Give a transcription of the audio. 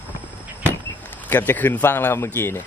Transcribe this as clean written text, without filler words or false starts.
เกือบจะขึ้นฝั่งแล้วครับเมื่อกี้นี่